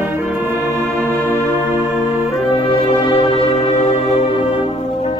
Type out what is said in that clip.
(no speech)